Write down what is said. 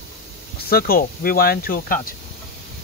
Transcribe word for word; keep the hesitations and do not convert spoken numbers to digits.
Circle V one two cut.